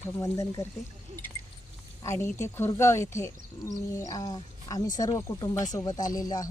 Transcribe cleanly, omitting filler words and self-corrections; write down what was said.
वंदन करते आणि इथे खुरगाव येथे आम्ही सर्व कुटुंबासोबत आलेलो आहोत.